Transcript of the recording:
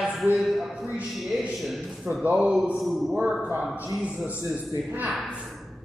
As with appreciation for those who work on Jesus' behalf.